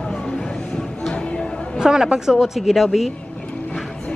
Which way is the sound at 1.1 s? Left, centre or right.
Left.